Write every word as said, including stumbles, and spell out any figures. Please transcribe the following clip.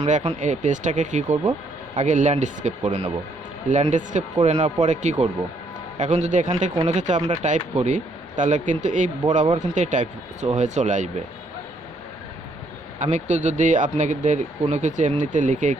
আমরা এখন এই পেজটাকে কী করব, আগে ল্যান্ডস্কেপ করে নেব। ল্যান্ডস্কেপ করে নেওয়ার পরে কি করব, এখন যদি এখান থেকে কোনো কিছু আমরা টাইপ করি তাহলে কিন্তু এই বরাবর কিন্তু এই টাইপ হয়ে চলে আসবে। আমি একটু যদি আপনাদের কোনো কিছু এমনিতে লিখে।